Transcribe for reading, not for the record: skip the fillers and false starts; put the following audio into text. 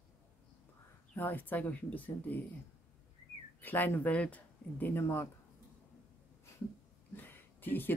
Ja, ich zeige euch ein bisschen die kleine Welt in Dänemark, die ich hier.